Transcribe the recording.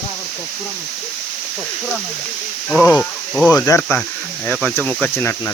ఓ ఓ జాగ్రత్త, అయ్యో కొంచెం ముక్క వచ్చినట్టున్నది.